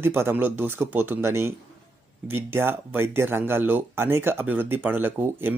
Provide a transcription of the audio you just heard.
పదంలో దూసుకుపోతుందని, విద్య, వైద్య రంగాల్లో అనేక అభివృద్ధి పనులకు.